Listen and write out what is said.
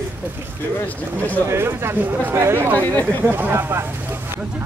Apa?